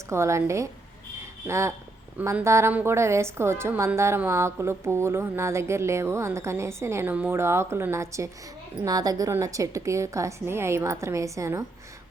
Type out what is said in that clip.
వేసుకోవాలండి. మందారం కూడా వేసుకోవచ్చు. మందారం ఆకులు పువ్వులు నా దగ్గర లేవు, అందుకనేసి నేను 3 ఆకులు నా దగ్గర ఉన్న చెట్టుకి కాసినాయి, అవి మాత్రం వేసాను.